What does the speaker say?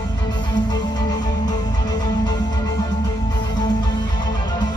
(no speech)